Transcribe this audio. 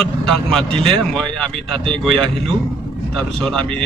তাক মাতিলে, আমি তাতে গৈ আহিলোঁ। তাৰপিছত আমি।